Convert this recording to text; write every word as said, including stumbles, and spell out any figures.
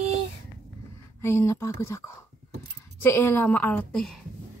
Ayun, napagod ako. Si Ella maarte.